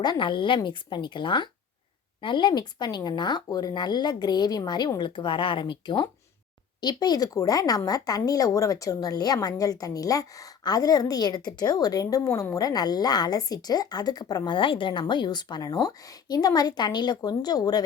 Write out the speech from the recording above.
நல்லா மிக்ஸ் பண்ணிக்கலாம். நல்லா மிக்ஸ் பண்ணிங்கன்னா ஒரு நல்ல கிரேவி மாதிரி உங்களுக்கு வர ஆரம்பிக்கும். இப்போ இது கூட நம்ம தண்ணியில் ஊற வச்சுருந்தோம் இல்லையா, மஞ்சள் தண்ணியில், அதிலிருந்து எடுத்துகிட்டு ஒரு 2-3 முறை நல்லா அலசிட்டு அதுக்கப்புறமா தான் இதில் நம்ம யூஸ் பண்ணணும். இந்த மாதிரி தண்ணியில் கொஞ்சம் ஊற